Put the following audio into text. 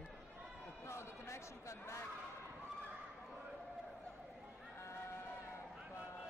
No, the connection cut back. But